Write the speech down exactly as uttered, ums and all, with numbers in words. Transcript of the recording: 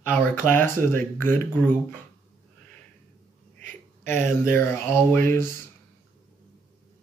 Our class is a good group, and there are always.